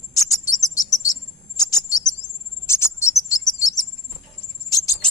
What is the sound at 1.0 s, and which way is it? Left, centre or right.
Bird vocalization, centre.